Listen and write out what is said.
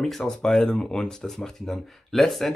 Mix aus beidem und das macht ihn dann letztendlich.